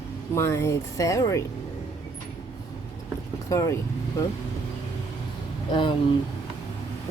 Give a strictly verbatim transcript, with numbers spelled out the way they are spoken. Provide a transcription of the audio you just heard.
My favorite curry, huh? Um.